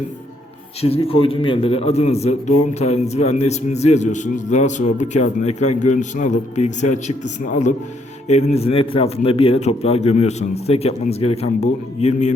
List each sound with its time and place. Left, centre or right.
0.8 s a man's voice: left